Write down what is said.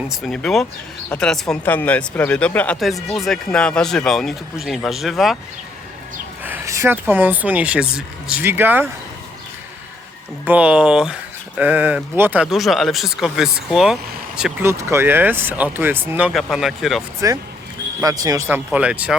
Nic tu nie było. A teraz fontanna jest prawie dobra, a to jest wózek na warzywa. Oni tu później warzywa. Świat po monsunie się dźwiga, bo błota dużo, ale wszystko wyschło. Cieplutko jest. O, tu jest noga pana kierowcy. Marcin już tam poleciał.